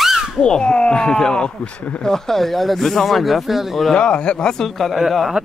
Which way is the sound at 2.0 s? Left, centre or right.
Centre.